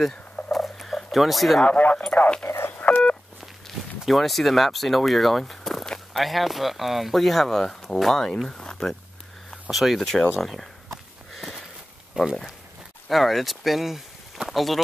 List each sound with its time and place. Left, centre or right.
0.5 s a sound: centre
1.7 s speech: left
2.4 s speech: left
4.0 s speech: centre
9.7 s speech: centre
10.3 s a sound: centre
12.2 s speech: centre
13.1 s speech: centre